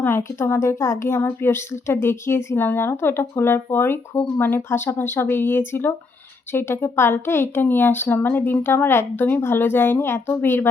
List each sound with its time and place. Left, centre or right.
0.6 s a woman's voice: left